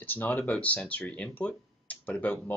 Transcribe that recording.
It's not about sensory input, but about